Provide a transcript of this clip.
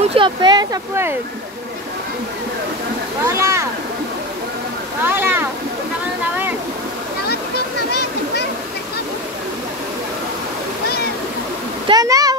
Mucho pesa, pues. Hola. Hola. Una vez. Una vez, después. ¡Tenés!